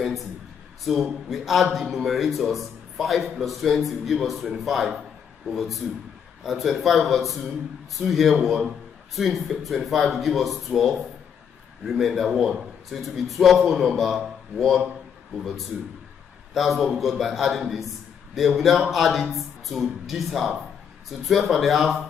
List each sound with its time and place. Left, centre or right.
0.8 s a man's voice: centre
15.3 s a man's voice: centre